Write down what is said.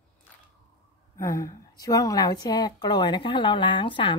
ช่วงเราแช่กลอยนะคะ เราล้าง